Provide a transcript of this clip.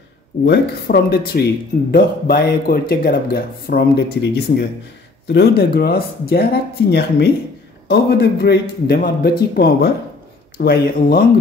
Walk from the tree, dox bàyyeekoo ca garab ga. From the tree, gis nga. Through the grass, jaaraat ci ñax mi. Over the bridge, demaat ba ci pont ba. Waaye along.